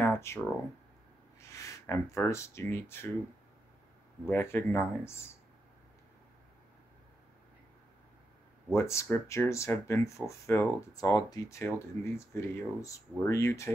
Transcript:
Natural. And first you need to recognize what scriptures have been fulfilled. It's all detailed in these videos. Were you